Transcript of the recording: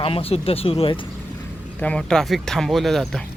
कामंसुद्धा सुरू आहेत, त्यामुळे ट्रॅफिक थांबवलं जातं.